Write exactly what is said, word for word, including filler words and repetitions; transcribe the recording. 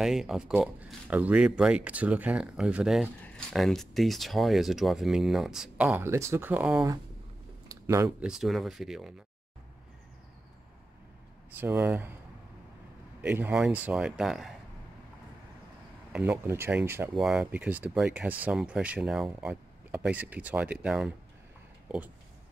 I've got a rear brake to look at over there, and these tyres are driving me nuts. Ah, let's look at our... No, let's do another video on that. So, uh, in hindsight, that I'm not gonna change that wire because the brake has some pressure now. I, I basically tied it down, or